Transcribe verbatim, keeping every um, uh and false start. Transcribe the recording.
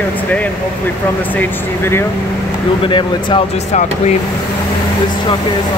Today, and hopefully from this H D video, you'll have been able to tell just how clean this truck is.